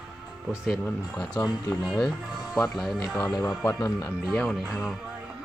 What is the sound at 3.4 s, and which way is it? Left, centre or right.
Speech, left.